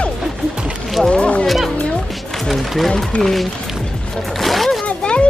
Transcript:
Oh. Thank you. Thank you. Oh, very